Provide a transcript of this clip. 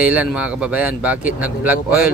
Dahilan, mga kababayan, bakit nag-black oil.